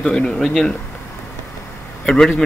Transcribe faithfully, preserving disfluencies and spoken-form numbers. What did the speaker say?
तो original advertisement.